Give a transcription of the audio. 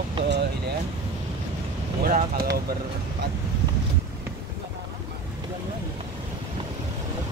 Ke IDN murah kalau berempat.